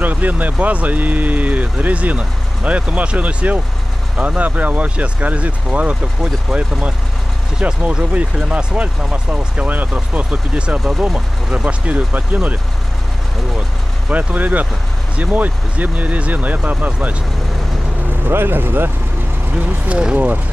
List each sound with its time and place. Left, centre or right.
0.0 s speech: right
7.9 s speech: right
10.8 s speech: centre
11.5 s speech: right
14.0 s speech: right
18.3 s speech: right
19.9 s speech: centre